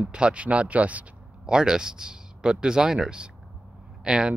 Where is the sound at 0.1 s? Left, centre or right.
Right.